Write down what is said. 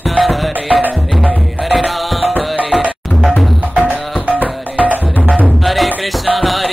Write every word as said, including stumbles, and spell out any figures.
Hare Hare, Hare Ram Hare Ram Ram Ram Hare Hare, Hare Krishna Hare.